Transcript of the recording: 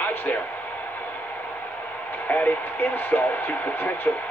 Dodge there. Added insult to potential.